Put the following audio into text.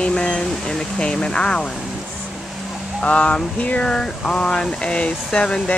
Cayman in the Cayman Islands. I'm here on a 7-day.